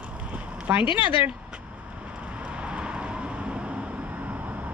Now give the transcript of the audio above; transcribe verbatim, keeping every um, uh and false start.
Find another.